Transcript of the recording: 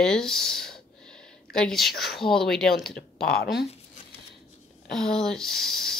Gotta get scroll all the way down to the bottom. Let's